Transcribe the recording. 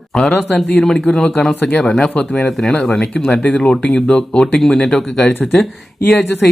ആറാം സ്ഥാനത്ത് ഈ ഒരു മണിക്കൂർ നമുക്ക് കാണാൻ സാധിക്കുക റന ഫാത്തിമേനെ തന്നെയാണ്. റനയ്ക്കും നല്ല രീതിയിലുള്ള വോട്ടിംഗ് മുന്നേറ്റമൊക്കെ കാഴ്ചവെച്ച് ഈ ആഴ്ച.